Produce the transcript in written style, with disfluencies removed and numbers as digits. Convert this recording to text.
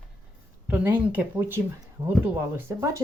Тоненьке потім готувалося. Бачите?